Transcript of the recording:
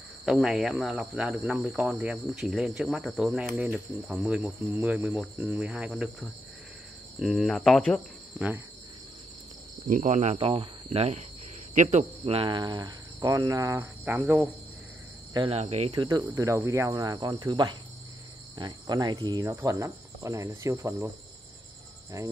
Tông này em lọc ra được 50 con thì em cũng chỉ lên trước mắt là tối hôm nay em lên được khoảng 11, 10, 11, 12 con đực thôi. Là to trước. Đấy. Những con là to. Đấy. Tiếp tục là con 8 rô. Đây là cái thứ tự từ đầu video là con thứ 7. Đấy, con này thì nó thuần lắm, con này nó siêu thuần luôn. Đấy.